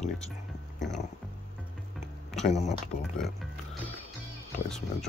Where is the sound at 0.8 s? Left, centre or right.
Centre.